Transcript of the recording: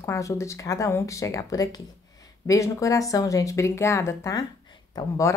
Com a ajuda de cada um que chegar por aqui. Beijo no coração, gente. Obrigada, tá? Então, bora.